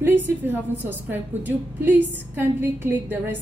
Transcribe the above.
Please, if you haven't subscribed, could you please kindly click the red